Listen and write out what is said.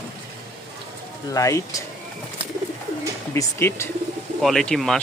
Light biscuit quality.